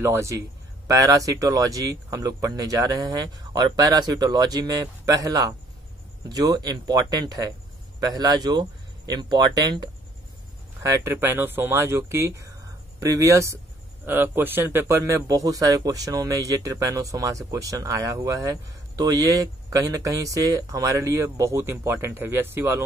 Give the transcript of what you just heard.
Parasitology हम लोग पढ़ने जा रहे हैं। और पैरासिटोलॉजी में पहला जो इम्पोर्टेंट है ट्रिपैनोसोमा, जो कि previous question paper में बहुत सारे क्वेश्चनों में ये ट्रिपैनोसोमा से क्वेश्चन आया हुआ है। तो ये कहीं ना कहीं से हमारे लिए बहुत इंपॉर्टेंट है। वीएससी वालों।